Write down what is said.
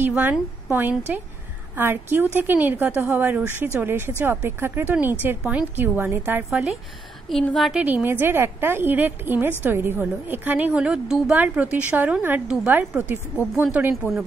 P1 পয়েন্টে, আর Q থেকে নির্গত হওয়া রশ্মি চলে এসেছে অপেক্ষাকৃত নিচের পয়েন্ট Q1-এ। তার ফলে ইনভার্টেড ইমেজের একটা ইরেক্ট ইমেজ তৈরি হলো। এখানে হলো দুবার প্রতিসরণ আর দুবার অভ্যন্তরীণ।